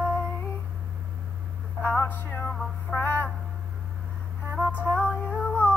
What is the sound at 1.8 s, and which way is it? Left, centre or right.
Music, left.